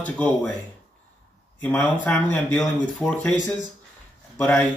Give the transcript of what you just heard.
To go away. In my own family, I'm dealing with 4 cases, but I